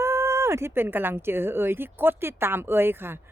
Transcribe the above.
อ ที่เป็นกำลังใจให้เอย ที่กดติดตามเอยค่ะ